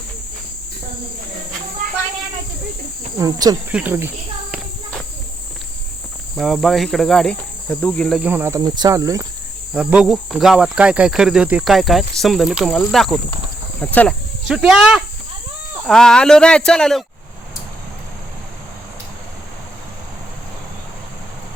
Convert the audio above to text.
चल फिल्टर घे. बघा इकडे गाडी, त्या दोघींना घेऊन आता मी चाललोय. आता बघू गावात काय काय खरेदी होते, काय काय समजा मी तुम्हाला दाखवतो. चला सुट्या, आलो नाही, चला लवकर.